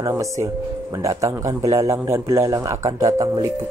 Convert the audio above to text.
Mesir, mendatangkan belalang dan belalang akan datang meliput.